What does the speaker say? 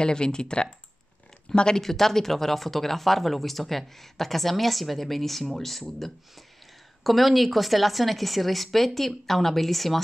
Le 23. Magari più tardi proverò a fotografarvelo, visto che da casa mia si vede benissimo il sud. Come ogni costellazione che si rispetti, ha una bellissima